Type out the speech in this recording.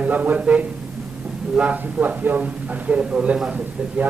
En la muerte, la situación adquiere problemas especiales.